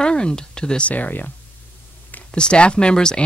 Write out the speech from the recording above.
Returned to this area. The staff members.